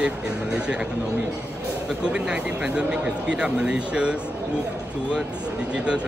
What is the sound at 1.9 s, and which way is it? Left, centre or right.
Speech, centre.